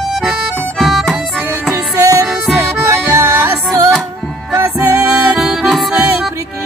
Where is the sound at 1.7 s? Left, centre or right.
Right.